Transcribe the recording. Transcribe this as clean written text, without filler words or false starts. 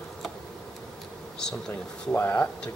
Something flat to